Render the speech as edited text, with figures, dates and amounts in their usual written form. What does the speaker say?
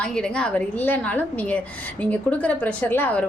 வாங்கிடுங்க. அவர் இல்லைனாலும் நீங்கள் கொடுக்குற ப்ரெஷரில் அவர்.